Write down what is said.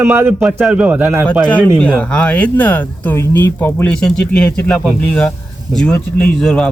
મારે 50 રૂપિયા વધારે ના 50 રૂપિયા. હા, એ જ ને. તો એની પોપ્યુલેશન કેટલી હે, કેટલા પબ્લિક, જીઓ કેટલી યુઝર.